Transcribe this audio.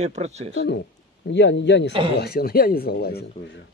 Процессы. Да ну, я не согласен, я не согласен.